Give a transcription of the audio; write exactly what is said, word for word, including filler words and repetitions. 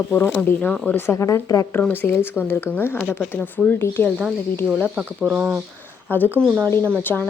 போகிறோம் அப்படின்னா ஒரு second hand tractor ஒன்று சேல்ஸ்க்கு வந்திருக்குங்க. அதை பற்றின ஃபுல் டீட்டெயில் தான் இந்த வீடியோவில் பார்க்க போகிறோம். அதுக்கு முன்னாடி நம்ம சேனல்.